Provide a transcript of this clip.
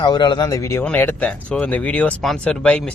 அவரால் தான் இந்த வீடியோவை நான் எடுத்தேன். ஸோ இந்த video sponsored by.